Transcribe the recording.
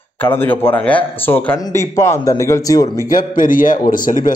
கலந்துக்க போகிறாங்க. ஸோ கண்டிப்பாக அந்த நிகழ்ச்சி ஒரு மிகப்பெரிய ஒரு செலிப்ரேஷன்.